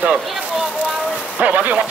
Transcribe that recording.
好，无要紧。